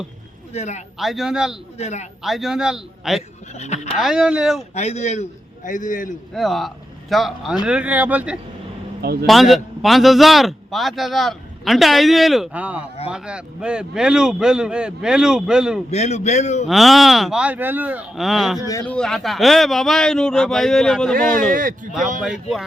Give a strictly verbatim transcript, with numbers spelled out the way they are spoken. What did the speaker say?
ఐదు వందలు, ఐదు వందలు, ఐ- ఐదు వందలు లేవు. ఐదు వేలు, ఐదు వేలు. ఏ, చ- అందరికీ बोलते. పాంచ్ పాంచ్ హజార్. పాంచ్ హజార్. అంటే ఐదు వేలు. हाँ, पाँच हजार। बे- बेलू बेलू बेलू बेलू. బేలు బేలు. ఆ, పాంచ్ బేలు. ఆ. ఐదు వేలు ఆత. ఏ బాబాయ్, నువ్వు రేపు ఐదు వేలు ఇవ్వదు బావుడు. బాబాయికు.